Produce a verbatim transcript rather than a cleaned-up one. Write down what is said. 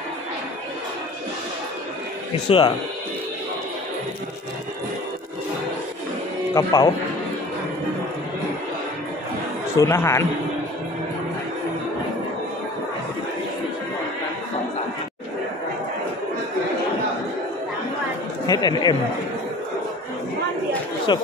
มีเสื้อ กระเป๋า ศูนย์อาหาร เอช แอนด์ เอ็ม เสื้อ